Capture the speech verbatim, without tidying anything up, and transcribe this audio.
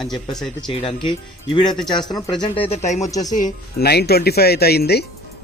అని చెప్పేసి అయితే చేయడానికి ఈ వీడియో అయితే చేస్తున్నాం. ప్రజెంట్ అయితే టైం వచ్చేసి nine twenty five అయితే అయింది.